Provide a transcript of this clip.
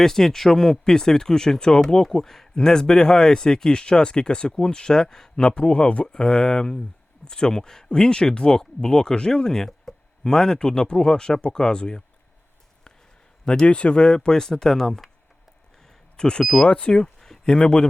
Поясніть, чому після відключення цього блоку не зберігається якийсь час, кілька секунд ще напруга в цьому. В інших двох блоках живлення в мене тут напруга ще показує. Надіюся, ви поясните нам цю ситуацію, і ми будемо.